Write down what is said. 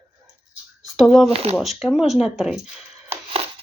столових ложки, можна 3.